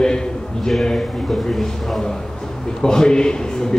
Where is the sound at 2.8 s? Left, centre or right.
Centre.